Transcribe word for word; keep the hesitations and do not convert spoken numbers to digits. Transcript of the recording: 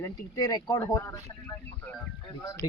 आणि तिथे रेकॉर्ड होत.